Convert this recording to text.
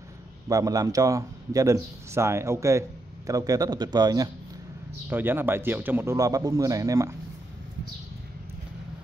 Và mình làm cho gia đình xài ok, karaoke rất là tuyệt vời nha. Rồi giá là 7 triệu cho một đôi loa bass 40 này anh em ạ.